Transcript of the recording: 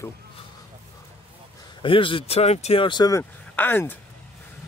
Cool. And here's the Triumph TR7 and